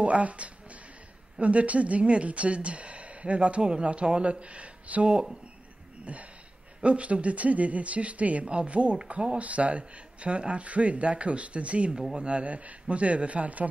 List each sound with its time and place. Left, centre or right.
0.0 s a woman's voice: right
6.1 s a woman's voice: right
9.4 s a woman's voice: right